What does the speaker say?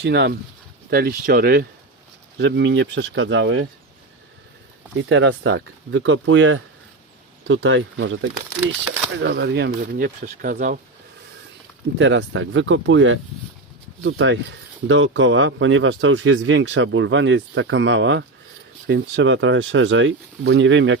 Cinam te liściory, żeby mi nie przeszkadzały. I teraz tak, wykopuję tutaj, może tego liścia tego oderwiłem, żeby nie przeszkadzał. I teraz tak, wykopuję tutaj dookoła, ponieważ to już jest większa bulwa, nie jest taka mała, więc trzeba trochę szerzej, bo nie wiem, jak